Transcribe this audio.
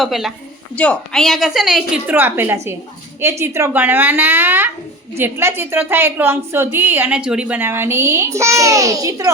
પેલા જો અહીંયા આગળ છે ને એ ચિત્રો આપેલા છે, એ ચિત્રો ગણવાના. જેટલા ચિત્રો થાય એટલો અંક શોધી અને જોડી બનાવવાની છે. ચિત્રો.